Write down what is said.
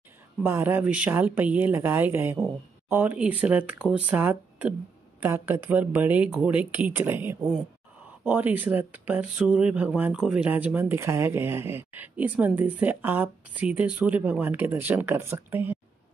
12 विशाल पहिए लगाए गए हों और इस रथ को 7 ताकतवर बड़े घोड़े खींच रहे हों और इस रथ पर सूर्य भगवान को विराजमान दिखाया गया है। इस मंदिर से आप सीधे सूर्य भगवान के दर्शन कर सकते हैं।